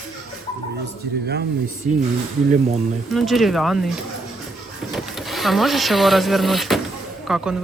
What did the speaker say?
Есть деревянный, синий и лимонный. Ну, деревянный. А можешь его развернуть? Как он?